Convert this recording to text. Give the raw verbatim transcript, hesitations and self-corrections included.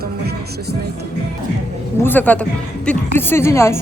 Там можна щось знайти. Музика так. Під, підсоединяйся.